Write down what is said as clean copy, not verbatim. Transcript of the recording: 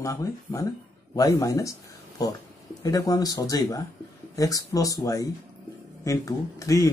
ହୁଏ, ମାନେ y minus 4। ଏଟାକୁ ଆମେ ସଜେଇବା x plus y into 3।